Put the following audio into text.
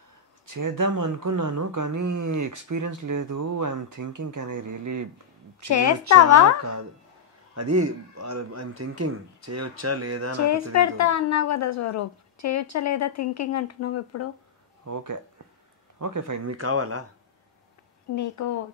చేద్దాం అనుకున్నాను కానీ ఎక్స్పీరియన్స్ లేదు. I'm thinking, can I really? చేస్తావా? కాదు, అది I'm thinking చేయొచ్చా లేదా నాకు. చేసి పెడతా అన్నావు కదా స్వరూప్, చేయొచ్చా లేదా థింకింగ్ అంటున్నావు ఇప్పుడు. Okay, fine. మీకు కావాలా? నీకు.